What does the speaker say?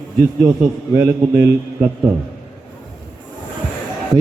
Jis Joseph Velankunnel, Qatar.